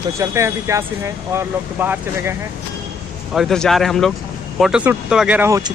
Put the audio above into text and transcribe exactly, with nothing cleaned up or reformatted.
तो चलते हैं अभी क्या सीन है, और लोग तो बाहर चले गए हैं और इधर जा रहे हैं हम लोग। फोटोशूट तो वगैरह हो चुका।